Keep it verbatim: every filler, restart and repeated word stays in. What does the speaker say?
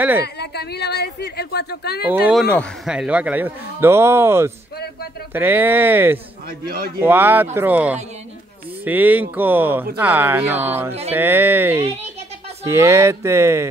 La, la Camila va a decir, el cuatro K me Uno, el que la llevo. Dos, tres, cuatro, cinco, ah, no, seis, siete.